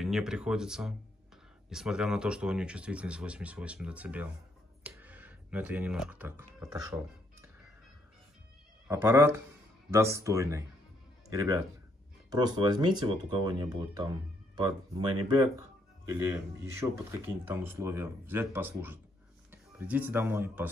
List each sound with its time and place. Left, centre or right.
0.0 s speech: centre
8.9 s speech: centre